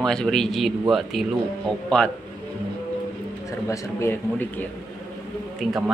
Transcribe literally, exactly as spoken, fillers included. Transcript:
Aya hiji, dua, tilu, opat. Serba-serbi rek mudik ya. Ting.